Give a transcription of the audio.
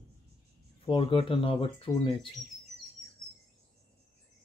Forgotten our true nature.